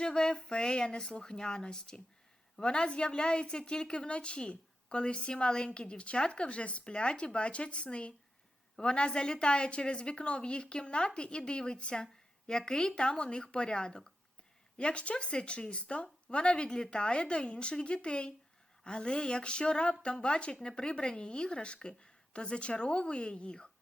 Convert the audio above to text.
Живе фея неслухняності. Вона з'являється тільки вночі, коли всі маленькі дівчатка вже сплять і бачать сни. Вона залітає через вікно в їх кімнати і дивиться, який там у них порядок. Якщо все чисто, вона відлітає до інших дітей. Але якщо раптом бачить неприбрані іграшки, то зачаровує їх.